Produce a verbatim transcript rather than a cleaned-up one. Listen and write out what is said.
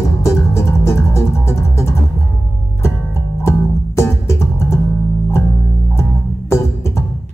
(no speech)